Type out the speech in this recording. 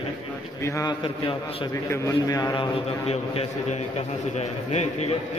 यहाँ आकर के आप सभी के मन में आ रहा होगा कि अब कैसे जाएं, कहाँ से जाएं, नहीं ठीक है।